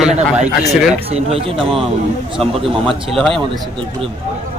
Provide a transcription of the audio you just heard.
একটা বাইকে অ্যাক্সিডেন্ট হয়েছে। এটা আমার সম্পর্কে মামার ছেলে হয়, আমাদের শীতলপুরে।